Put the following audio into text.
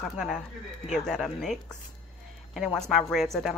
I'm gonna give that a mix. And then once my ribs are done,